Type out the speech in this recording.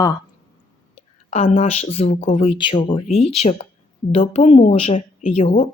А наш звуковий чоловічок допоможе його.